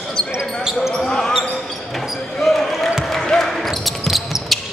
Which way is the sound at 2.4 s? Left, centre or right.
Centre.